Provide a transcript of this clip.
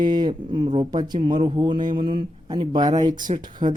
रोपाची मर होऊ नये म्हणून आणि 12-61 खत.